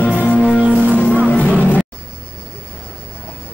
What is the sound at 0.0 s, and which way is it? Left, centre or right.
Music, left.